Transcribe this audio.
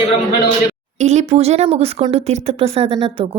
ಇಲ್ಲಿ ಪೂಜೆನ ಮುಗಿಸ್ಕೊಂಡು ತೀರ್ಥ ಪ್ರಸಾದನ ತಗೊಂಡು.